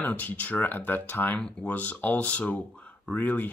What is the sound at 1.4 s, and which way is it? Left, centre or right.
Speech, centre.